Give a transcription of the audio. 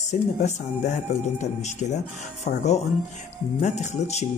السنة بس عندها periodontal مشكلة، فرجاء ما تخلطش.